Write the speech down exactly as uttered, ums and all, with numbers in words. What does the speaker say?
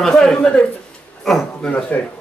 Koy.